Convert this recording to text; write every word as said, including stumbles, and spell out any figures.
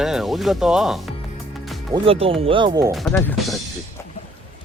어디 갔다 와? 어디 갔다 오는 거야, 뭐? 화장실 갔다 왔지.